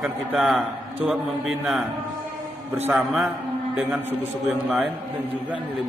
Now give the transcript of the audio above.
Akan kita coba membina bersama dengan suku-suku yang lain dan juga nilai.